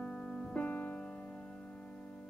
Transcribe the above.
(no speech)